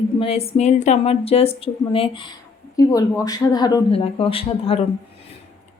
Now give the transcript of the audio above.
মানে স্মেলটা আমার জাস্ট মানে কী বলবো, অসাধারণ লাগে, অসাধারণ।